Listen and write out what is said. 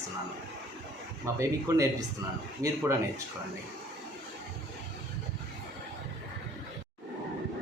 మా బేబీకి కూడా నేర్పిస్తున్నాను, మీరు కూడా నేర్చుకోండి.